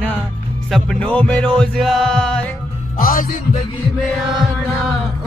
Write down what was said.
सपनों में रोज आए, आ जिंदगी में आना।